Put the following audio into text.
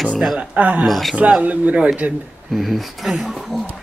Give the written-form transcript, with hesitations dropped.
Aha, slavili mi rođendan.